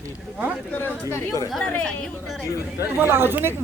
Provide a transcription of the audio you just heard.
हा? तुम्हाला अजून एक.